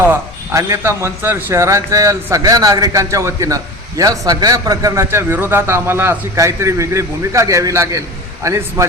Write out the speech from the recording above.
अन्यथा मंचर शहराच्या सगळ्या नागरिकांच्या वतीनं या सगळ्या प्रकरणाच्या विरोधात आम्हाला अशी काहीतरी वेगळी भूमिका घ्यावी लागेल आणि.